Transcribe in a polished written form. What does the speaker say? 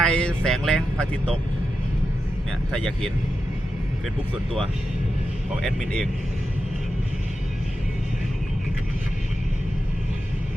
แสงแรงพระอาทิตย์ตก เนี่ย ถ้าอยากเห็น Facebook ส่วนตัว ของแอดมินเอง